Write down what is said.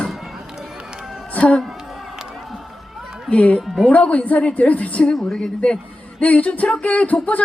참, 예, 뭐라고 인사를 드려야 될지는 모르겠는데, 네, 요즘 트롯계의 독보적.